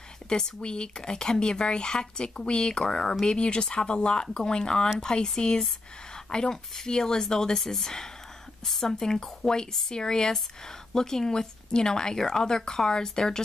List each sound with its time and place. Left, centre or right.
0.3 s a woman's voice: left